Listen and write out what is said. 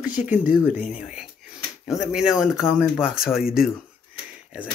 As you can do it anyway. And let me know in the comment box how you do as I